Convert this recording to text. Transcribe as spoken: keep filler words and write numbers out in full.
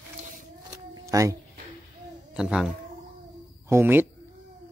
Đây, thành phần humic.